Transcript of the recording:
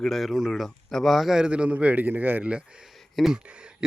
ടയറും ഉണ്ട് കേട്ടോ. അപ്പോൾ ആ കാര്യത്തിലൊന്നും പേടിക്കേണ്ട കാര്യമില്ല. ഇനി.